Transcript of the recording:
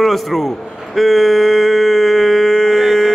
Nostru.